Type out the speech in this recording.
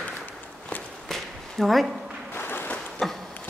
You all right?